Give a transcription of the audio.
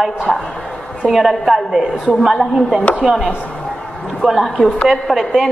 Riohacha. Señor alcalde, sus malas intenciones con las que usted pretende.